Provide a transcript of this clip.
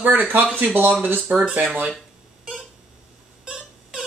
Bird and cockatoo belong to this bird family.